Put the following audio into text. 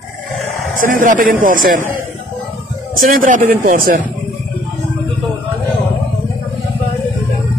Saan yung traffic enforcer? Saan yung traffic enforcer?